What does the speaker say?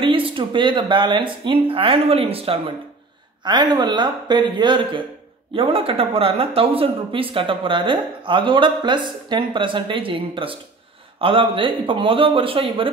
Agrees to pay the balance in annual instalment. ஆனுவல்னா per இயருக்கு எவ்வளோ கட்ட போகிறாருன்னா 1000 ருபீஸ் கட்ட போகிறாரு. அதோட ப்ளஸ் 10% இன்ட்ரெஸ்ட். அதாவது இப்போ மொதல் வருஷம் இவர்